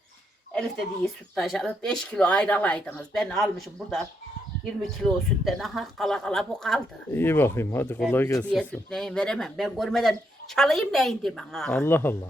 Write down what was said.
Elif de diye süt taşı 5 kilo ayrı alaydınız. Ben almışım burada 20 kilo sütten, aha kala kala bu kaldı. İyi bakayım, hadi kolay gelsin. Ben hiçbir süt neyin veremem. Ben görmeden çalayım neyin demem ha. Allah Allah.